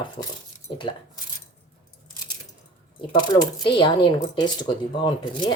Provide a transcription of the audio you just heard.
ఇట్లా ఈ పప్పులో ఉడికితే ఈ ఆనియన్ కూడా టేస్ట్ కొద్దిగా బాగుంటుంది.